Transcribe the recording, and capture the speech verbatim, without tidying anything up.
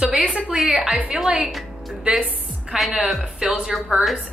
So basically, I feel like this kind of fills your purse.